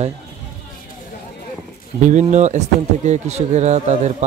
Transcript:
বিভিন্ন স্থান থেকে কৃষকেরা তাদের।